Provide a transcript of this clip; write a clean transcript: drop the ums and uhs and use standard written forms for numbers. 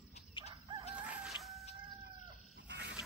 (no speech)